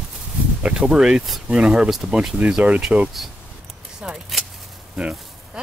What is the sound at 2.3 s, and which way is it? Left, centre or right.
Speech, centre.